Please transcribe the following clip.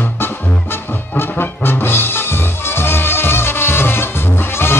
(no speech)